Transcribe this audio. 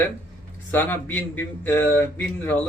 Sana 1000 liralık.